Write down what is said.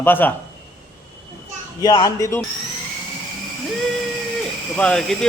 बसा या आण दे तू. बघा किती.